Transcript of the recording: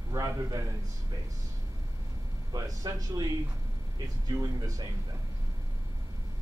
rather than in space. But essentially, it's doing the same thing.